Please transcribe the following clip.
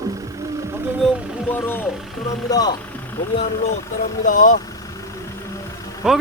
허경영 공부하러 떠납니다. 동해안으로 떠납니다.